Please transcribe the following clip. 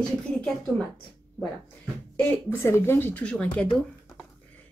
J'ai pris les 4 tomates. Voilà. Et vous savez bien que j'ai toujours un cadeau.